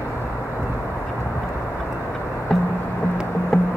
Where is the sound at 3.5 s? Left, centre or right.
Centre.